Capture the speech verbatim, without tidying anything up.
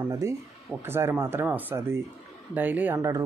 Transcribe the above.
అన్నది ఒక్కసారి మాత్రమే వస్తుంది. Daily hundred.